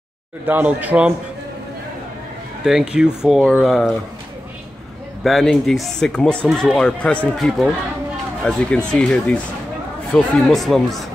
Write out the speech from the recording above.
Donald Trump, thank you for banning these sick Muslims who are oppressing people. As you can see here, these filthy Muslims.